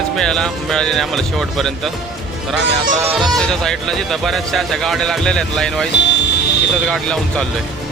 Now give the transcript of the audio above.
मिळाली नाही आम्हाला शेवटपर्यंत. तर आम्ही आता रस्त्याच्या साईडला जिथं बऱ्याचशा अशा गाड्या लागलेल्या आहेत लाईन वाईज, तिथंच गाडी लावून चाललो आहे.